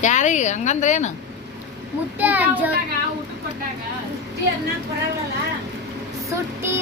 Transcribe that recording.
ಯಾರಿಗೆ ಹಂಗಂದ್ರೆ ಏನು? ಮುತ್ತೆ. ಸುಟ್ಟಿ.